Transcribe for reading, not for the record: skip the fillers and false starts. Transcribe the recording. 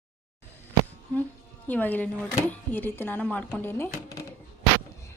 ಇವಾಗ ಇಲ್ಲಿ ನೋಡಿರಿ, ಈ ರೀತಿ ನಾನು ಮಾಡ್ಕೊಂಡೀನಿ.